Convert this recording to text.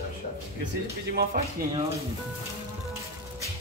Esqueci de pedir uma faquinha, ó, gente.